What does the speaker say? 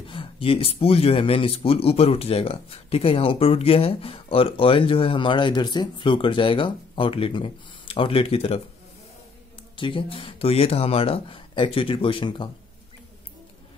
ये स्पूल जो है मेन स्पूल ऊपर उठ जाएगा, ठीक है, यहाँ ऊपर उठ गया है और ऑयल जो है हमारा इधर से फ्लो कर जाएगा आउटलेट में, आउटलेट की तरफ, ठीक है। तो ये था हमारा एक्चुएटेड पोर्शन का।